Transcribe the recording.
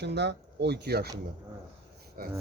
Yaşında, o 2 yaşında.